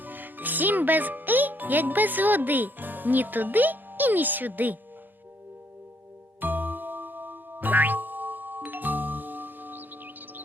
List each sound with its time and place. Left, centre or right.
0.0 s a child's voice: right
6.4 s music: right